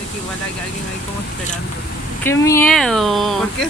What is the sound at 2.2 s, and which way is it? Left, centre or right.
Speech, centre.